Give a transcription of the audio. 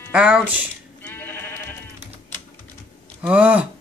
Ouch. Oh.